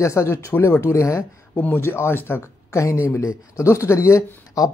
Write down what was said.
जैसा जो छोले भटूरे हैं वो मुझे आज तक कहीं नहीं मिले। तो दोस्तों चलिए आप।